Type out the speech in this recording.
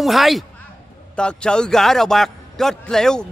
Hay. Thật sự gã đầu bạc kết liễu.